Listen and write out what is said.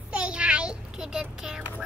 Say hi to the camera.